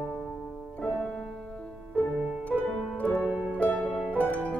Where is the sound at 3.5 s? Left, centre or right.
Centre.